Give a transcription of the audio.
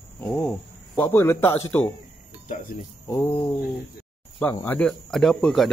Oh. Buat apa letak situ? Letak sini. Oh. Bang, ada apa kat